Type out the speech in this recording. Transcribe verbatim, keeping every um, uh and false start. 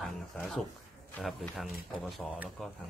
ทางสาธารณสุขนะครับหรือทางปปสแล้วก็ทาง